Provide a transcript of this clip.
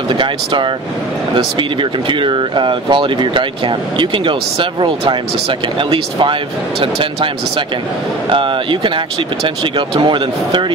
The GuideStar, the speed of your computer, the quality of your guide cam, you can go several times a second, at least 5 to 10 times a second. You can actually potentially go up to more than 30